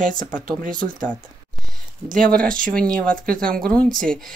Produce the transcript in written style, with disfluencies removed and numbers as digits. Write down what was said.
Потом результат. Для выращивания в открытом грунте.